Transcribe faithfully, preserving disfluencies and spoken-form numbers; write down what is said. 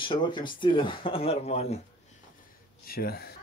Широким стилем, нормально. Че?